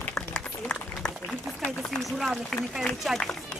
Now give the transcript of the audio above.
Молодці. Відпускайте свої журавлики, нехай летять.